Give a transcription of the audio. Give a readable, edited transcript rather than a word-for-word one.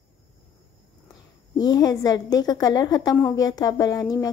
ये है जर्दे का कलर ख़त्म हो गया था बिरयानी में।